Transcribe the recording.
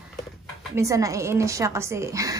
Minsan naiinis siya kasi.